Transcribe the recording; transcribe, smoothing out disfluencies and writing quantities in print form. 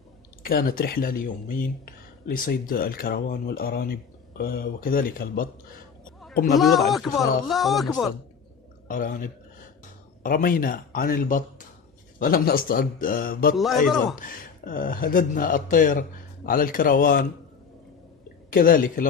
كانت رحلة ليومين لصيد الكروان والأرانب وكذلك البط. قمنا بوضع الفخاخ فلم نصطاد أرانب، رمينا عن البط فلم نصطاد بط أيضا. هددنا الطير على الكروان كذلك.